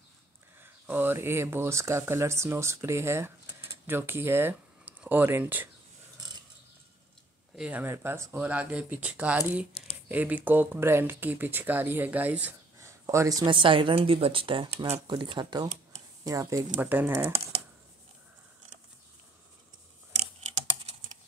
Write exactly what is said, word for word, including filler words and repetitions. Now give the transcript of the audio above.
और ये बोस का colour snow spray है जो कि है ऑरेंज, ये है मेरे पास। और आगे पिचकारी, ये भी कोक ब्रांड की पिचकारी है गाइस। और इसमें सायरन भी बजता है, मैं आपको दिखाता हूँ। यहाँ पे एक बटन है।